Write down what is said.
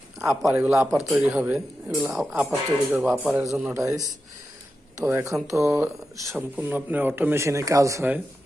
আপার, এগুলো আপার তৈরি হবে, এগুলো আপার তৈরি করবো, আপারের জন্য ডাইস। তো এখন তো সম্পূর্ণ আপনার অটো মেশিনে কাজ হয়।